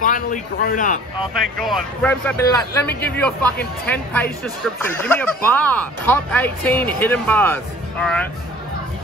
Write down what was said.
Finally grown up. Oh, thank God. Website be like, let me give you a fucking 10-page description. Give me a bar. Top 18 hidden bars. All right.